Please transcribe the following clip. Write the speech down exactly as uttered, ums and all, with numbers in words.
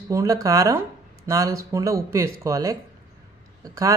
స్పూన్ల కారం, నాలుగు స్పూన్ల ఉప్పు వేసుకోవాలి. కారం.